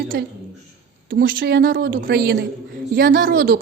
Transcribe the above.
Тому що я народ України. Я народ.